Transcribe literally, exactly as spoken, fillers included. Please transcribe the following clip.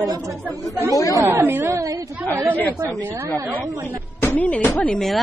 Mimi nilikuwa nimelala. Mimi nilikuwa nimelala.